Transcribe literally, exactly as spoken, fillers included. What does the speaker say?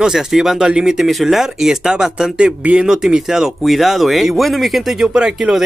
O sea, estoy llevando al límite mi celular y está bastante bien optimizado. Cuidado, eh. Y bueno, mi gente, yo por aquí lo dejo.